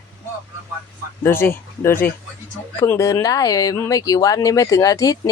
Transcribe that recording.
ดูสิ ดูสิ เพิ่งเดินได้ไม่กี่วันนี้ไม่ถึงอาทิตย์